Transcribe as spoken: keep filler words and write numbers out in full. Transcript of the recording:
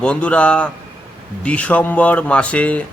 বন্ধুরা, ডিসেম্বর মাসে।